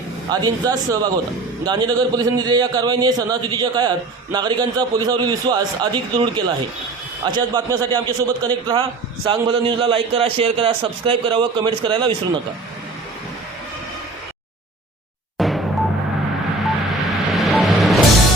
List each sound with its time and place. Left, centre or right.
0.3 s a man's voice: centre
15.4 s music: centre
16.6 s vehicle: centre